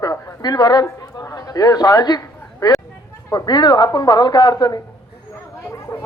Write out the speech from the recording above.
Bill भरल, हे साहजिक. हे बिल आपण भरायला काय अडचण आहे?